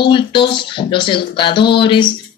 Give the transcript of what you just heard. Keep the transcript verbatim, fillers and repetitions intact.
Adultos, los educadores,